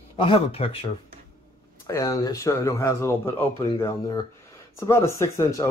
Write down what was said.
I have a picture, and it has a little bit opening down there. It's about a 6-inch